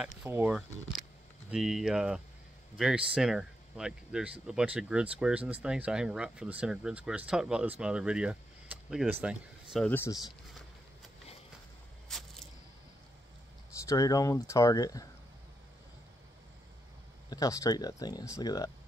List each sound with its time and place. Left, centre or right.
0.2 s speech: centre
9.8 s speech: centre
12.1 s squish: centre
13.8 s speech: centre
17.3 s speech: centre